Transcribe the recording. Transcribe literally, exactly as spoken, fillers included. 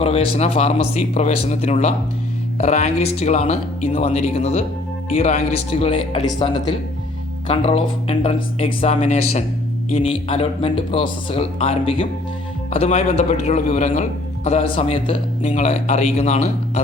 പ്രവേശന pharmacy പ്രവേശനത്തിനുള്ള rank ലിസ്റ്റുകളാണ് ഇന്ന് വന്നിരിക്കുന്നത്. ഈ റാങ്ക് ലിസ്റ്റുകളുടെ അടിസ്ഥാനത്തിൽ control of entrance examination ഇനി അലോട്ട്മെൻറ്റ് പ്രോസസ്സുകൾ ആരംഭിക്കും. അതുമായി ബന്ധപ്പെട്ടിട്ടുള്ള വിവരങ്ങൾ അതാത് സമയത്ത് നിങ്ങളെ അറിയിക്കുന്നതാണ്.